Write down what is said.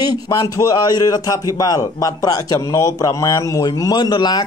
បានធ្វើឲ្យរាជរដ្ឋាភិបាលបាត់ប្រាក់ចំណូលប្រមាណ10000ដុល្លារ។